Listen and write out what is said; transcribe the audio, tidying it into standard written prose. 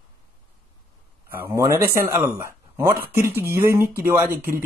Waaw, moo ne de seen alal la. Moo tax critique yi lay nit ki di waaj a critique.